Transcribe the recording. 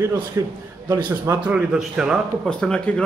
Pirotski, da li ste smatrali da ćete lako, pa ste neki